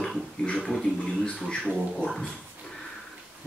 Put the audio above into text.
І вже потім будівництво учбового корпусу.